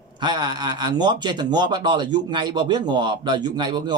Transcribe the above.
ហើយអាងាប់ចេះតែងាប់ ដល់អាយុថ្ងៃរបស់វាងាប់ ដល់អាយុថ្ងៃរបស់ងាប់។